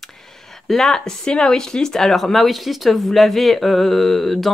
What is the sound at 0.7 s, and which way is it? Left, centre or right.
Speech, centre.